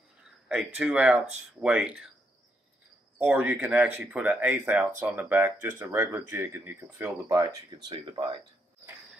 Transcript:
A 2-ounce weight, or you can actually put an 1/8 ounce on the back, just a regular jig, and you can feel the bite, you can see the bite.